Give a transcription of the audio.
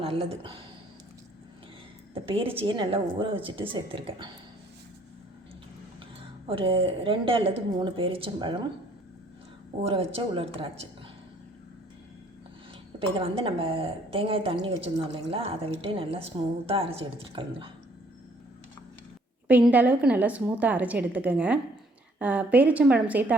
நல்லது. இந்த பேரிச்சையை நல்லா ஊற வச்சுட்டு சேர்த்துருக்கேன். ஒரு 2 அல்லது 3 பேரிச்சம்பழம் ஊற வச்ச உலர் திராட்சை. இப்போ இதை வந்து நம்ம தேங்காய் தண்ணி வச்சுருந்தோம் இல்லைங்களா, அதை விட்டு நல்லா ஸ்மூத்தாக அரைச்சி எடுத்துருக்கலாம். இப்போ இந்த அளவுக்கு நல்லா ஸ்மூத்தாக அரைச்சி எடுத்துக்கோங்க. பேரிச்சம்பழம் சேர்த்து.